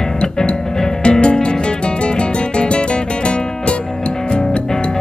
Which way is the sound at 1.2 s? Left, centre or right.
Left.